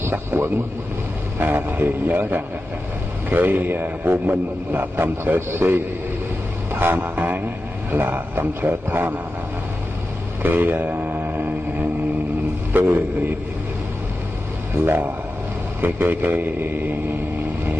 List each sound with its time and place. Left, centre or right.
0.0 s a man's voice: right
10.4 s a sound: right
12.7 s a man's voice: right
14.9 s a man's voice: right